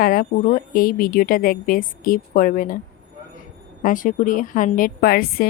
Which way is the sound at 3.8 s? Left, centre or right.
Left.